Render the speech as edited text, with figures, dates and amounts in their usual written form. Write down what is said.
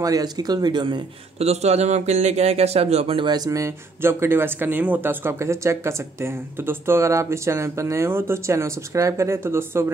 हमारी आज की कल वीडियो में। तो दोस्तों आज हम आपके लिए लेके आए कैसे आप जो अपने डिवाइस में जो आपके डिवाइस का नेम होता है उसको आप कैसे चेक कर सकते हैं। तो दोस्तों अगर आप इस चैनल पर नए हो तो चैनल सब्सक्राइब करें। तो दोस्तों।